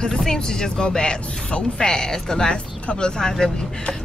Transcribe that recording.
Because it seems to just go bad so fast the last couple of times that we